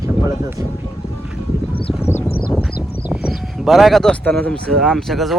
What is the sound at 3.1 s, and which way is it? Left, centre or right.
Speech, centre.